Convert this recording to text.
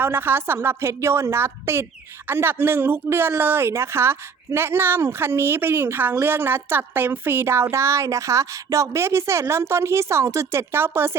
นะคะสำหรับเพชรยนต์นะติดอันดับหนึ่งทุกเดือนเลยนะคะ แนะนำคันนี้เป็นหนึ่งทางเลือกนะ จัดเต็มฟรีดาวน์ได้นะคะ ดอกเบี้ยพิเศษเริ่มต้นที่ 2.79%